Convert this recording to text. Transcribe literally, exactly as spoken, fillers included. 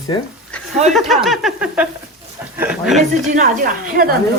설탕. 엠에스지는 아직 하나도 안 들어.